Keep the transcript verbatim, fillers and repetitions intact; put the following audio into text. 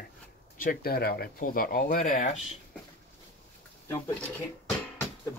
Check that out. I pulled out all that ash. Dump it in the, can the